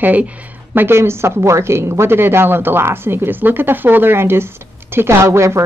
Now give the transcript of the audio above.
Okay, my game stopped working. What did I download the last? And you could just look at the folder and just take out whatever.